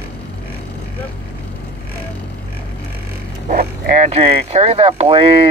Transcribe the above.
Angie, carry that blade.